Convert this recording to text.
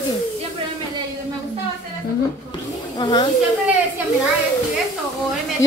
Siempre me gustaba hacer eso. Ajá. Y siempre le decía, mira, esto y esto, o él me